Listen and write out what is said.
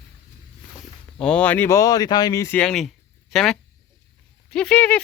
อ๋ออันนี้บอที่ทำให้มีเสียงนี่ ใช่ไหม ฟิฟิฟิ